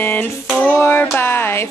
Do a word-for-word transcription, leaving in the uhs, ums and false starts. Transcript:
Four by